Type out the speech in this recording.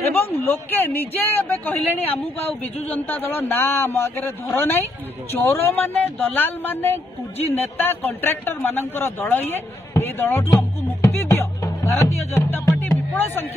ଏବଂ ଲୋକେ ନିଜେ ଏବେ କହିଲେଣି, ଆମକୁ ଆଉ ବିଜୁ ଜନତା ଦଳ ନା ଆମ ଆଗରେ ଧର ନାହିଁ। ଚୋରମାନେ, ଦଲାଲ ମାନେ, କୁଜି ନେତା, କଣ୍ଟ୍ରାକ୍ଟର ମାନଙ୍କର ଦଳ ଇଏ। ଏଇ ଦଳଠୁ ଆମକୁ ମୁକ୍ତି ଦିଅ। ଭାରତୀୟ ଜନତା ପାର୍ଟି ବିପୁଳ ସଂଖ୍ୟା।